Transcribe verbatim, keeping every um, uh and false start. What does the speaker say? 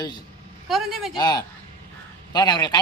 करून दे म्हणजे. हा, तो नवऱ्याला काय?